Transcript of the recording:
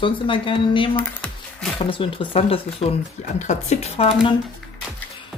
Sonst immer gerne nehme. Und ich fand das so interessant, das ist so ein die Anthrazitfarbenen.